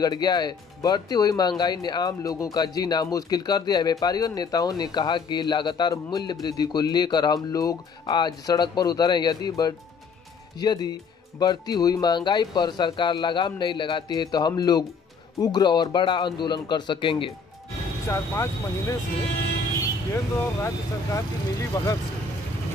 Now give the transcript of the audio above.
बिगड़ गया है। बढ़ती हुई महंगाई ने आम लोगों का जीना मुश्किल कर दिया है। व्यापारियों नेताओं ने कहा कि लगातार मूल्य वृद्धि को लेकर हम लोग आज सड़क पर उतरे। यदि बढ़ती हुई महंगाई पर सरकार लगाम नहीं लगाती है तो हम लोग उग्र और बड़ा आंदोलन कर सकेंगे। 4-5 महीने से केंद्र और राज्य सरकार की मिली भगत से।